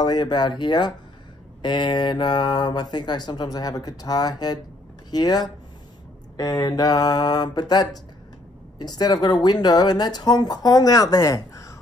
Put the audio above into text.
About here, and I think sometimes I have a guitar head here, and but that instead I've got a window, and that's Hong Kong out there.